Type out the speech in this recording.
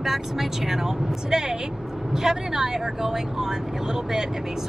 Back to my channel. Today, Kevin and I are going on a little bit of a